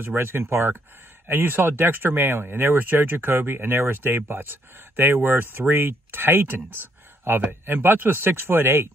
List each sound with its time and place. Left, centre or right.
0.0 s speech: right